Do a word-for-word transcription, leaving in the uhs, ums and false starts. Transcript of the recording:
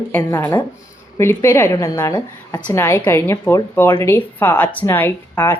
എന്നാണ്. വിളിപ്പേര് അരുൺ എന്നാണ്. അച്ഛനായി കഴിഞ്ഞപ്പോൾ, ഇപ്പോൾ ഓൾറെഡി അച്ഛനായി ആ.